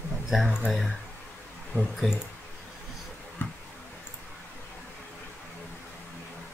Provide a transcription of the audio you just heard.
Bạn giao đây à. Ok.